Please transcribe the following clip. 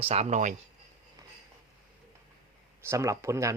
3 นอย สำหรับผลงาน